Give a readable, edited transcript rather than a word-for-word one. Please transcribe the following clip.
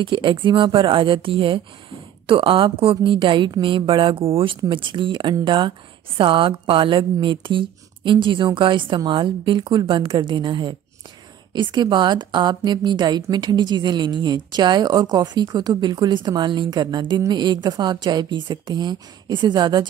कि एक्जिमा पर आ जाती है तो आपको अपनी डाइट में बड़ा गोश्त, मछली, अंडा, साग, पालक, मेथी, इन चीज़ों का इस्तेमाल बिल्कुल बंद कर देना है। इसके बाद आपने अपनी डाइट में ठंडी चीज़ें लेनी है। चाय और कॉफ़ी को तो बिल्कुल इस्तेमाल नहीं करना। दिन में एक दफ़ा आप चाय पी सकते हैं, इससे ज़्यादा।